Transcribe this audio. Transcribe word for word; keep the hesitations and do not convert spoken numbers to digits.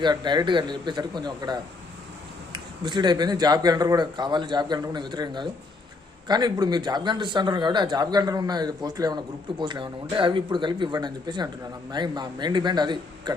డైరెక్ట్గా అట్లా చెప్పేసరికి కొంచెం అక్కడ మిస్లీడ్ అయిపోయింది. జాబ్ క్యాలెండర్ కూడా కావాలి, జాబ్ క్యాలెండర్ కూడా వ్యతిరేకం కాదు. కానీ ఇప్పుడు మీరు జాబ్ క్యాలెండర్ ఇస్తున్నారు కాబట్టి ఆ జాబ్ క్యాలెండర్ ఉన్న పోస్టులు ఏమైనా గ్రూప్ టూ పోస్టులు ఏమైనా ఉంటే అవి ఇప్పుడు కలిపి ఇవ్వండి అని చెప్పేసి అంటున్నాను. మెయిన్ మా మెయిన్ డిమాండ్ అది ఇక్కడ.